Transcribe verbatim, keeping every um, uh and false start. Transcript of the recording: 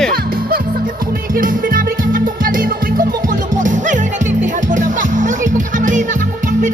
Ha? Parang sakit na kumikirot, binabalik ang katong kalino ay kumukulupot. Ngayon, naintindihan mo na ba? Malaking pagkakamali na ako pang.